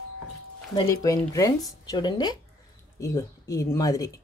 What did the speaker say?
నలిగిపోయింది friends, చూడండి ఇగో ఈ మాదిరి.